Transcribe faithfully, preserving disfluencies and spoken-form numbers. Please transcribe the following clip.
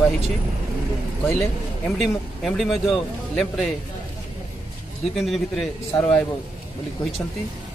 ହେଇଛି କହିଲେ। M D M D ମଧ୍ୟ ଲ୍ୟାମ୍ପରେ ଦୁଇ ତିନି ଦିନ ଭିତରେ ସାର ଆଇବ ବୋଲି କହିଛନ୍ତି।